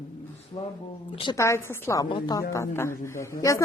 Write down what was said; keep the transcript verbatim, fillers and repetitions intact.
Слабо. Читається слабо, та, та, та. Я не можу дати. Я.